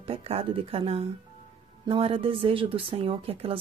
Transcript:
Pecado de Canaã. Não era desejo do Senhor que aquelas